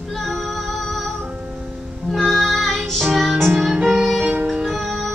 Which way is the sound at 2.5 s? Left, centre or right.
Centre.